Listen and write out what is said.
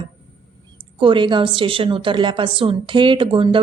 Koregaon station उतरल्यापासून थेट गोंदवले.